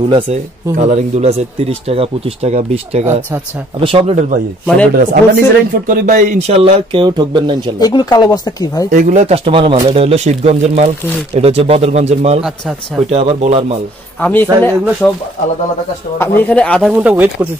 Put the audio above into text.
দুল আছে, কালারিং দুল আছে, 30 টাকা, 25 টাকা, 20 টাকা। আচ্ছা আচ্ছা, আপনি সব রেটের ভাই, মানে আমরা নিজেরা ইম্পোর্ট করি ভাই, ইনশাআল্লাহ কেউ ঠকবেন না ইনশাআল্লাহ। এগুলো কালো বস্তা কি ভাই? এগুলো কাস্টমারের মাল, এটা হলো শিবগঞ্জের মাল, এটা হচ্ছে বদরগঞ্জের মাল। আচ্ছা আচ্ছা, ওইটা আবার বোলার মাল। আমি এখানে এগুলো সব আলাদা আলাদা কাস্টমার। আমি এখানে আধা ঘন্টা ওয়েট করছি।